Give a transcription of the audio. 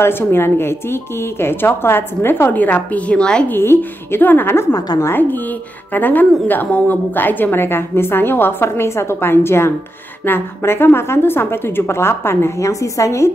Kalau cemilan kayak ciki, kayak coklat, sebenarnya kalau dirapihin lagi, itu anak-anak makan lagi. Kadang kan nggak mau ngebuka aja mereka. Misalnya wafer nih satu panjang. Nah, mereka makan tuh sampai 7/8. Nah, yang sisanya.